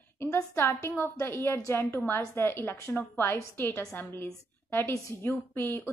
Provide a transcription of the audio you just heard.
In the starting of the year Jan to March, the election of 5 state assemblies, that is UP,